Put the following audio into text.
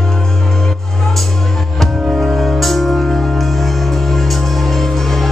(no speech)